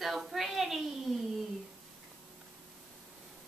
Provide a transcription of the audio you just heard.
So pretty.